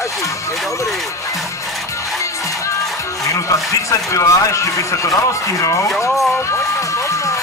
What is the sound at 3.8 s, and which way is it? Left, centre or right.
A man's voice, left.